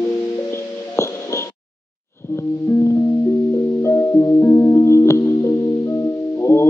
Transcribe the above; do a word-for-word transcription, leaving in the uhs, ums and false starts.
(no speech)